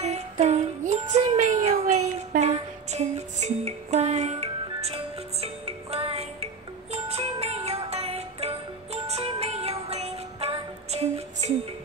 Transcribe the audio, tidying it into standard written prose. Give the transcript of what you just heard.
耳朵，一只没有尾巴，真奇怪。真奇怪，一只没有耳朵，一只没有尾巴，真奇。